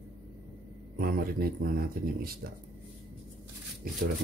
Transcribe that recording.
Mamarinate muna natin yung isda. Ito lang.